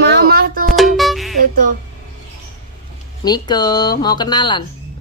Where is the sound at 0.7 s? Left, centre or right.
Centre.